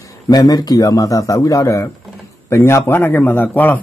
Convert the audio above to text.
မဲာ်မ့ၢ်တကံၤဘၣ်မၤသးသးဝံၣ်တၢ်ဒီး ပညါပှၤနာ်က့မၤသးကွၢ်လီၤ.